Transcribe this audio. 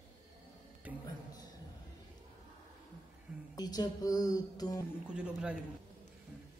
जब तुम। कुछ।